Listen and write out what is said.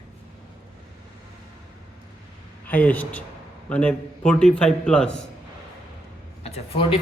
Highest মানে 45 plus. আচ্ছা, 40।